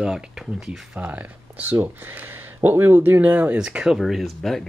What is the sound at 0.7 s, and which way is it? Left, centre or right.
Speech, centre.